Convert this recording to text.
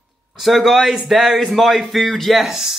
So guys, there is my food, yes.